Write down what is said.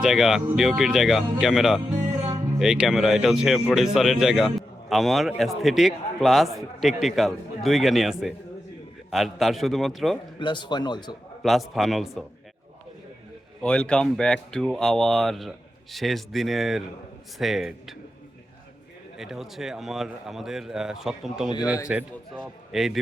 জায়গা, ডিওপির জায়গা, ক্যামেরা, এই ক্যামেরা, এটা হচ্ছে প্রডিউসারের জায়গা। আমার aesthetic plus technical দুই জ্ঞানই আছে, আর তার শুধুমাত্র Plus fun also. Plus fun also. Welcome back to our শেষ দিনের সেট। এটা হচ্ছে আমাদের সপ্তমতম দিনের সেট। এই।